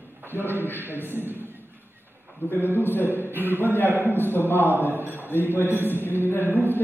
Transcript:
Kjo është një shfajësim. Duke menduar se kemi bërë një akuzë të madhe dhe i po e si kriminal lufte.